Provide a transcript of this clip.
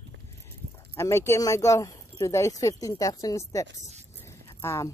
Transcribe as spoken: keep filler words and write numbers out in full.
I'm making my goal. Today's fifteen thousand steps. Um,